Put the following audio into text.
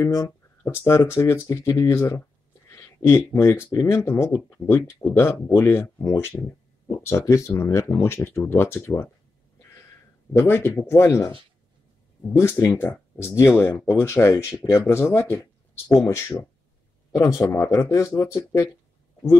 Времен, от старых советских телевизоров. И мои эксперименты могут быть куда более мощными. Ну, соответственно, наверное, мощностью в 20 Ватт. Давайте буквально быстренько сделаем повышающий преобразователь с помощью трансформатора ТС-25.